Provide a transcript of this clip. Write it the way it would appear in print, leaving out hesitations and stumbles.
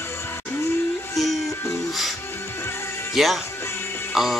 Yeah.